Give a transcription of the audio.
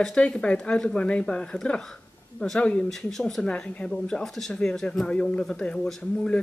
Steken bij het uiterlijk waarneembare gedrag. Dan zou je misschien soms de neiging hebben om ze af te serveren en zeggen, nou, jongeren van tegenwoordig zijn moeilijk.